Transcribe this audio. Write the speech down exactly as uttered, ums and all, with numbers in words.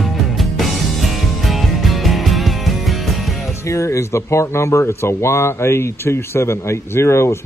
Guys, here is the part number. It's a Y A two seven eight zero. It's